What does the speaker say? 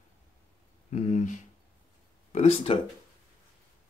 But listen to it.